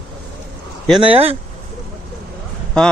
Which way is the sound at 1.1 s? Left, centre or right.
Right.